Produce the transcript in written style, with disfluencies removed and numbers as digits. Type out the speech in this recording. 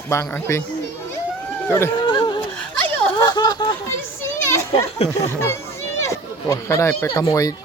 บางอังปิง เดี๋ยวดิ 哎呦，很吸耶，很吸耶。 โอ้ก็ได้ไปขโมย